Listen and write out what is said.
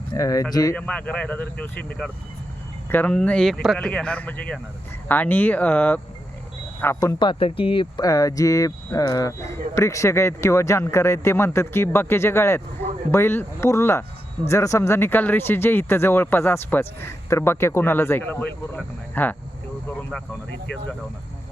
जे सगळ्याच्या मागं राहिला तर तो सेमी काढतो. कारण एक प्रकार निकाल घेणार म्हणजे घेणार. आणि आपण पाहतो की जे प्रेक्षक आहेत किंवा जाणकार आहेत ते म्हणतात की बाकीच्या गळ्यात बैल पुरला जर समजा निकाल रेषेच्या इथं जवळपास आसपास, तर बाक्या कोणालाच ऐक त्याला बैल पुरला का नाही, तो करून दाखवणार, इतिहास घडवणार.